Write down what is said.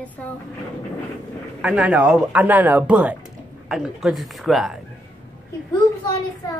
Yourself. I'm not a butt. I'm gonna subscribe. He poops on himself.